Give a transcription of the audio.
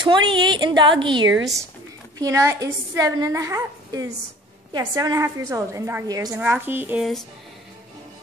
28 in dog years. Peanut is 7.5 years old in dog years, and Rocky is